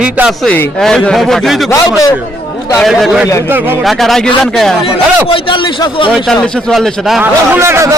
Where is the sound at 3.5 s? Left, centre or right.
Right.